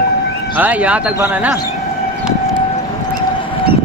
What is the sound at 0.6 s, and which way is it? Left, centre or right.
Speech, centre.